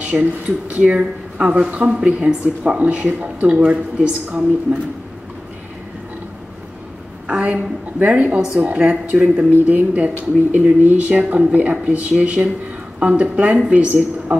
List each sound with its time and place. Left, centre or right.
0.0 s a sound: right
0.7 s speech: right
7.2 s speech: right